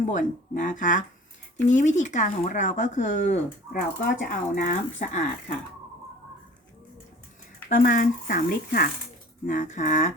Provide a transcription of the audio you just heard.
บนนะคะ ทีนี้วิธีการของเราก็คือ เราก็จะเอาน้ำสะอาดค่ะ ประมาณ 3 ลิตรค่ะนะคะ